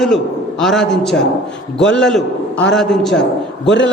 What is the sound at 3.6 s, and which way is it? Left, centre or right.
Speech, left.